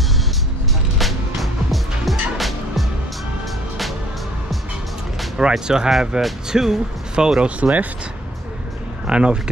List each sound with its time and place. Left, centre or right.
0.9 s music: centre
5.4 s speech: centre; by 7.9 s right
9.0 s speech: centre